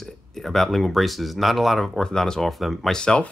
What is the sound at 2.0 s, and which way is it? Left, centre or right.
Speech, centre.